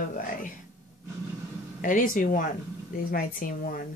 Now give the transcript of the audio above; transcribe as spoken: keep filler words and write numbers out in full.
Bye. At least we won. At least my team won.